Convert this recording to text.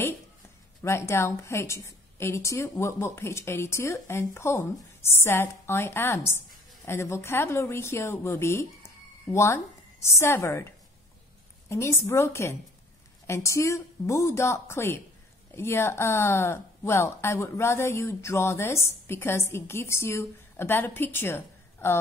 Write down page 82, workbook page 82, and poem Sad I Ams. And the vocabulary here will be 1. Severed. It means broken. And 2. Bulldog clip. Yeah, well, I would rather you draw this because it gives you a better picture.